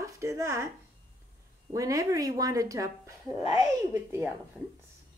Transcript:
After that, whenever he wanted to play with the elephants,